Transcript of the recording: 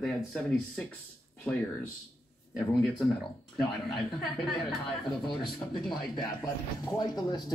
They had 76 players. Everyone gets a medal. No, I don't know. Maybe they had a tie for the vote or something like that. But quite the list.